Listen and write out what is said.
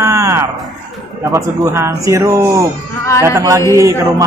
Dapat suguhan sirup. Datang lagi ke rumah.